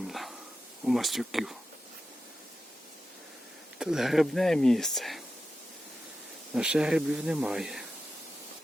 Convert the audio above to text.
У маслюків. Тут грибне місце. Но ще грибів немає.